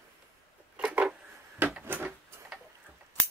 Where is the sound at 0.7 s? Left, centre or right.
Centre.